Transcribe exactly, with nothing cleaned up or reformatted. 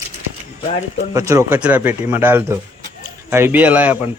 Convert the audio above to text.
કચરો કચરા પેટીમાં ડાલ દો. હા, એ બે લાયા પણ.